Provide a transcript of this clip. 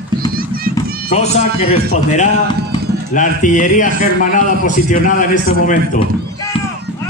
Cosa que responderá la artillería germanada posicionada en este momento.